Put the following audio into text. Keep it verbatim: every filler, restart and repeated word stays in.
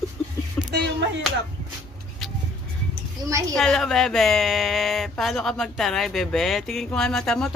Ito yung mahirap. Yung mahirap. Hello, bebe. Paano ka magtaray, bebe? Tingin ko nga yung mata mo.